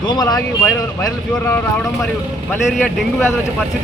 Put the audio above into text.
దోమలాగి viral fever రావడం మరియు malaria, dengue వ్యాధులు వచ్చే పరిస్థితి.